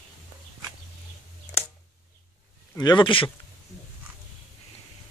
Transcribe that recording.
Я выключил.